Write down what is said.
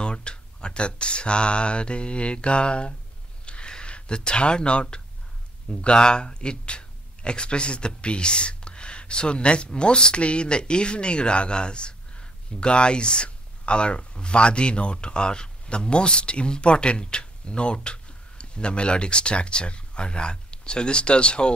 Note, অর্থাৎ সা রে গা। The third note, ga, it expresses the peace. So mostly in the evening ragas, ga is our vadi note or the most important note in the melodic structure or rag. So this does hold.